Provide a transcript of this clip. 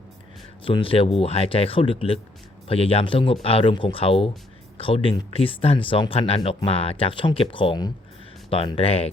ซุนเซียววูหายใจเข้าลึกๆ พยายามสงบอารมณ์ของเขา เขาดึงคริสตัล2,000 อันออกมาจากช่องเก็บของ ตอนแรก